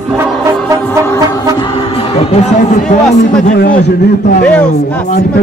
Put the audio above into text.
O pessoal do Colo do Voyage ali, tá Deus o alarme.